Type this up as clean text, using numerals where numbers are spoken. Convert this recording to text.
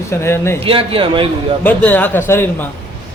હે નહીં. ક્યાં ક્યાં માર્યું છે? બધે આખા શરીરમાં.